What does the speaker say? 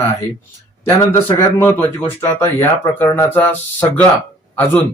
आहे. त्यानंतर सगळ्यात महत्वाची गोष्ट, आता या प्रकरणाचा सगळा अजून.